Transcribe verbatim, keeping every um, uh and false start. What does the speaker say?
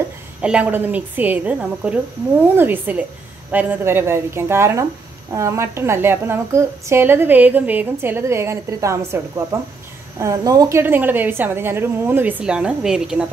എല്ലാം കൂടെ ഒന്ന് മിക്സ് ചെയ്ത് നമുക്കൊരു മൂന്ന് വിസിൽ വരുന്നത് വരെ വേവിക്കാം. കാരണം മട്ടണല്ലേ, അപ്പം നമുക്ക് ചിലത് വേഗം വേഗം ചിലത് വേകാൻ ഇത്തിരി താമസം എടുക്കും. അപ്പം നോക്കിയിട്ട് നിങ്ങൾ വേവിച്ചാൽ മതി. ഞാനൊരു മൂന്ന് വിസിലാണ് വേവിക്കുന്നത്.